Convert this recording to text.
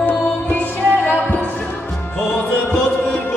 Lubi się ratuszu. Chodzę pod.